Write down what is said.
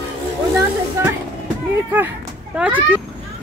Buradan tekrar bir kat daha çıkıyor.